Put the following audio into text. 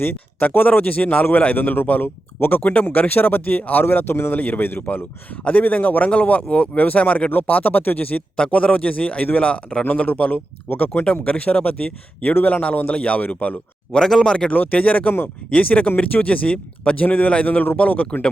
తక్కువ ధర వచ్చేసి 4,500 రూపాయలు. ఒక క్వింటం గరిష్ట పత్తి 6,925 రూపాయలు. అదేవిధంగా వరంగల్ వ్యవసాయ మార్కెట్లో పాత పత్తి వచ్చేసి తక్కువ ధర వచ్చేసి 5,200 రూపాయలు. ఒక క్వింటం గరిష్ట పత్తి 7,450 రూపాయలు. వరంగల్ మార్కెట్లో తేజ రకం ఏసీ రకం మిర్చి వచ్చేసి 18,500 రూపాయలు ఒక క్వింటం.